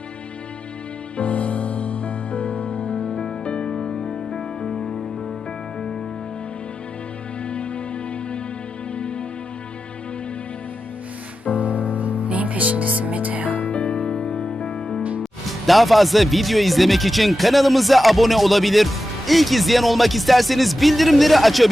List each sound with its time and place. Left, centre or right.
1.1 s music: left; by 4.9 s centre
7.4 s music: left
9.0 s music: left
11.5 s music: right
13.7 s music: left
15.2 s speech: centre